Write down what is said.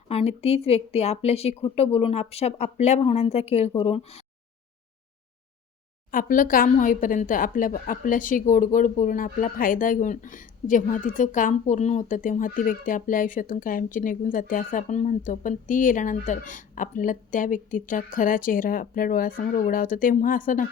आणि तीच व्यक्ती आपल्याशी खोटं बोलून, आपल्या भावनांचा खेळ करून, आपलं काम होईपर्यंत आपल्याशी गोड गोड बोलून आपला फायदा घेऊन जेव्हा तिचं काम पूर्ण होतं तेव्हा ती व्यक्ती आपल्या आयुष्यातून कायमची निघून जाते असं आपण म्हणतो. पण ती गेल्यानंतर आपल्याला त्या व्यक्तीचा खरा चेहरा आपल्या डोळ्यासमोर उघडा होतो. तेव्हा असं.